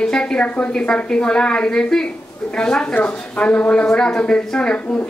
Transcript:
Certi racconti particolari, per cui tra l'altro hanno collaborato persone appunto.